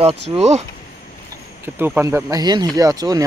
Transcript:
A chu kitu pan bep ahin, hijeh a chu.